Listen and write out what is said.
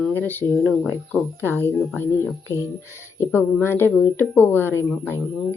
ഭയങ്കര ക്ഷീണവും കുഴക്കവും ഒക്കെ ആയിരുന്നു, പനിയൊക്കെ ആയിരുന്നു. ഇപ്പോൾ ഉമ്മാന്റെ വീട്ടിൽ പോകുക പറയുമ്പോൾ ഭയങ്കര.